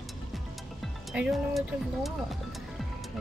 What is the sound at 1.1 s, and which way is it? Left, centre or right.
Speech, centre.